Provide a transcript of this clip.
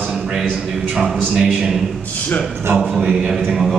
And raise a new Trumpless nation. Hopefully everything will go